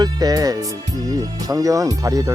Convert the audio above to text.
때 이 정겨운 다리를.